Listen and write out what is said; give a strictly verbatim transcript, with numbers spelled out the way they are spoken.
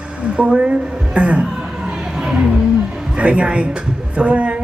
โอ้ย อ่าเป็นไง สวย